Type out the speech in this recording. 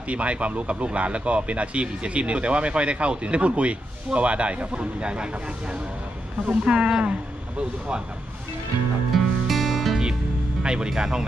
ที่มาให้ความรู้กับลูกหลานแล้วก็เป็นอาชีพอีกอาชีพหนึงแต่ว่าไม่ค่อยได้เข้าถึงได้พูดคุยก็ว่าได้ครับขอบคุณคุณยายมากครับ ขอบคุณค่ะ อำเภออุทุมพรครับ อาชีพให้บริการห้อง